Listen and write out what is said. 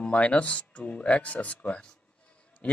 Minus 2x square.